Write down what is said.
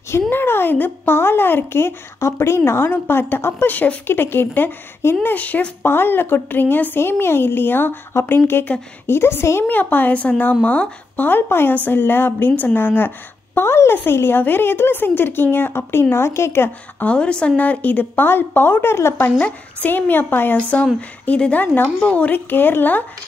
என்னடா இது பாலாக இருக்கே அப்படின்னு நானும் பார்த்தேன். அப்போ ஷெஃப் கிட்ட கேட்டேன், என்ன ஷெஃப் பாலில் கொட்டுறீங்க, சேமியா இல்லையா அப்படின்னு கேட்க, இது சேமியா பாயாசம் தாம்மா, பால் பாயாசம் இல்லை அப்படின்னு சொன்னாங்க. பாலில் செய்யலையா, வேறு எதில் செஞ்சுருக்கீங்க அப்படின்னு நான் கேட்க, அவர் சொன்னார், இது பால் பவுடரில் பண்ண சேமியா பாயாசம், இதுதான் நம்ம ஊர் கேரளா.